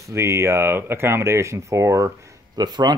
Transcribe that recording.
The accommodation for the front.